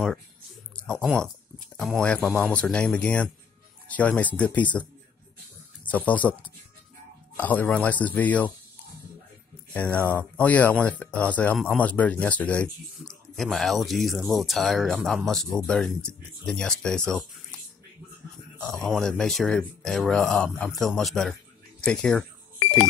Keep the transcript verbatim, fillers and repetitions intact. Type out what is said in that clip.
I, I want, I'm gonna ask my mom what's her name again. She always makes some good pizza. So thumbs up. I hope everyone likes this video. And, uh, oh yeah, I wanna uh, say I'm, I'm much better than yesterday. I had my allergies and I'm a little tired. I'm, I'm much a little better than, than yesterday. So, uh, I wanna make sure uh, um, I'm feeling much better. Take care. Peace.